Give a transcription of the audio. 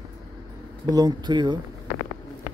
Belong to you.